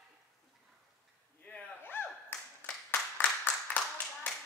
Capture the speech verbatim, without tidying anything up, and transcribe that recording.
Yeah. Yeah.